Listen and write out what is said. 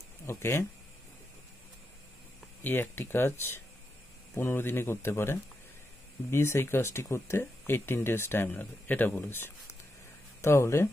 ওকে, এ একটি কাজ 15 দিনে করতে পারে, বি সেই কাজটি করতে 18 ডেজ টাইম লাগে, এটা বলেছে। তাহলে